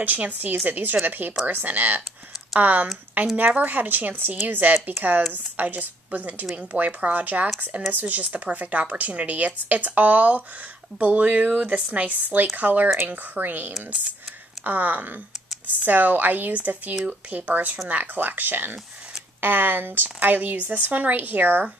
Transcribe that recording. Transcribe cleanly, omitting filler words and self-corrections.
A chance to use it. These are the papers in it. I never had a chance to use it because I just wasn't doing boy projects, and this was just the perfect opportunity. It's all blue, this nice slate color, and creams. So I used a few papers from that collection, and I used this one right here.